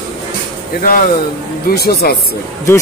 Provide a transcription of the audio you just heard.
এটা 200 চাচ্ছে।